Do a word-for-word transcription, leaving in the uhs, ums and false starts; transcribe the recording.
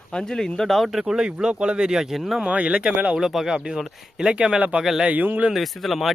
அஞ்சலி, இந்த டாக்டருக்குள்ள இவ்வளோ கொலவெறியா, என்னம்மா இலக்கிய மேலே அவ்வளோ பகை அப்படின்னு சொல்லிட்டு, இலக்கிய மேலே பகை இல்லை, இவங்களும் இந்த விஷயத்தில் மாட்டி.